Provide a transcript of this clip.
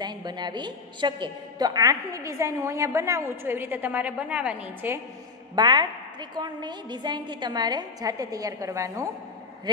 બનાવી શકે. તો 8ની ડિઝાઇન હું અહીંયા બનાવું છું, એવી રીતે તમારે બનાવવાની છે. 12 ત્રિકોણની ડિઝાઇનથી તમારે જાતે તૈયાર કરવાનું.